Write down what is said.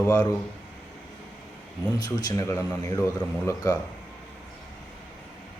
ಹಲವಾರು ಮುನ್ಸೂಚನೆಗಳನ್ನು ನೀಡೋದರ ಮೂಲಕ.